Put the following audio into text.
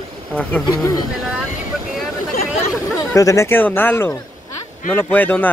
Me lo da a mí porque yo no está creyendo. Pero tenés que donarlo. ¿Ah? No lo puedes donar.